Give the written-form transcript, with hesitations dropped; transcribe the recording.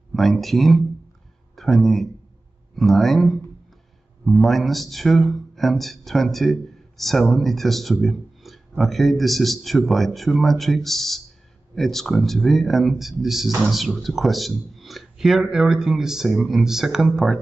19, 29, minus 2, and 27 it has to be. Okay, this is 2 by 2 matrix. It's going to be, and this is the answer of the question. Here everything is same. In the second part,